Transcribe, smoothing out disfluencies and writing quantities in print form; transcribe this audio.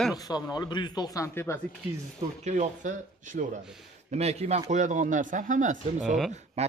Buni hisobini olib 190 tepasi 200 tokka yoqsa ishlayveradi. Nimaki, men qo'yadigan narsam hammasi, misol.